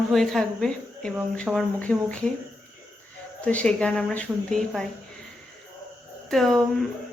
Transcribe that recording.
হয়ে থাকবে এবং সবার মুখে মুখে তো সেই গান আমরা শুনতেই পাই। তো।